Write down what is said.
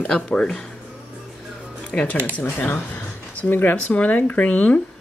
Upward. I gotta turn that ceiling fan off. So let me grab some more of that green.